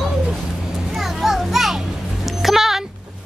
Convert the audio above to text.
Come on.